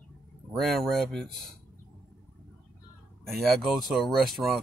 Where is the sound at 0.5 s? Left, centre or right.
Centre.